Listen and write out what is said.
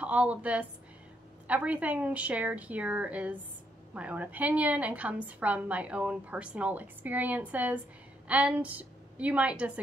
All of this, everything shared here is my own opinion and comes from my own personal experiences, and you might disagree.